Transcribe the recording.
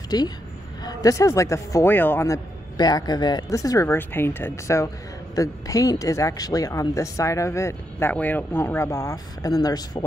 This has like the foil on the back of it. This is reverse painted, so the paint is actually on this side of it. That way it won't rub off. And then there's foil.